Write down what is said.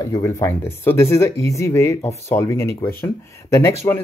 You will find this. So this is an easy way of solving any question. The next one is